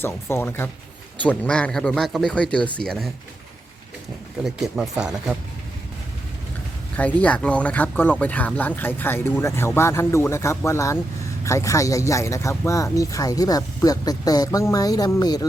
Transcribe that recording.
2 ฟองนะครับ ส่วนมากนะครับโดยมากก็ไม่ค่อยเจอเสียนะฮะ ก็เลยเก็บมาฝากนะครับ ใครที่อยากลองนะครับ ก็ลองไปถามร้านขายไข่ดูนะแถวบ้านท่านดูนะครับ ว่าร้านขายไข่ใหญ่ ๆ นะครับ ว่ามีไข่ที่แบบเปลือกแตกๆบ้างไหม damage.